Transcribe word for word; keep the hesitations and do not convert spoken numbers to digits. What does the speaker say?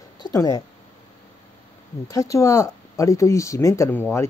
ちょっとね、体調は割といいし、メンタルも割